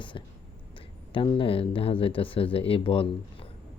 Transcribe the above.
টানলে দেখা যাইতেছে যে এই বল।